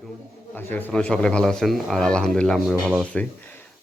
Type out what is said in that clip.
আশা করি আপনারা সকলে ভালো আছেন, আর আলহামদুলিল্লাহ আমিও ভালো আছি।